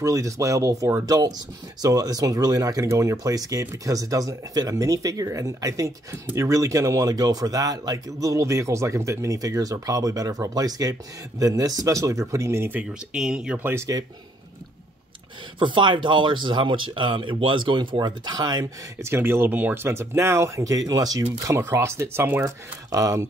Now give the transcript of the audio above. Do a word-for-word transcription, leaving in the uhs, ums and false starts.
Really displayable for adults. So this one's really not gonna go in your playscape because it doesn't fit a minifigure, and I think you're really gonna wanna go for that. Like, little vehicles that can fit minifigures are probably better for a playscape than this, especially if you're putting minifigures in your playscape. For five dollars is how much um, it was going for at the time. It's gonna be a little bit more expensive now, in case, unless you come across it somewhere. Um,